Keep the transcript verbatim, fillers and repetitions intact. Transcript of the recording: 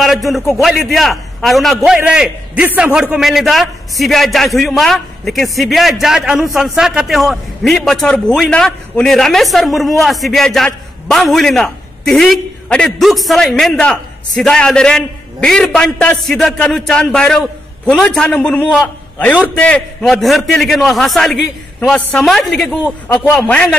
बारह जून को गोय लिदिया और उना गोय रे दिसम हर को मेन लेदा सीबीआई जांच हुयुग मा, लेकिन सीबीआई जांच अनुशंसा करते हो मी बछर हुईना उनी रामेश्वर मुर्मुआ सीबीआई जांच बांग हुई लेना। तिहिक अडे दुख सलाई मेंदा सिदाय आलेरेन वीर बांटा सिदा कानू चांद भैरव फुलो झानो मुर्मुआ अयुरते नोआ धरती लगे नोआ हासा लगी नोआ समाज लगे को अकवा मायांग।